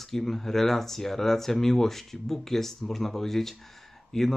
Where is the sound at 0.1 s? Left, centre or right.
Centre.